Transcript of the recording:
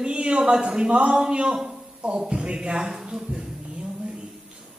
Mio matrimonio ho pregato per mio marito.